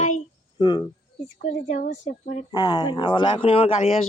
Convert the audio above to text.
হুম। স্কুলে যাবো সে পরে। হ্যাঁ, বলো এখনই আমার গাড়ি আসবে।